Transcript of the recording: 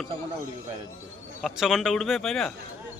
5-6 ঘন্টা উড়বে পায়রা। 5-6 ঘন্টা উঠবে পায়রা।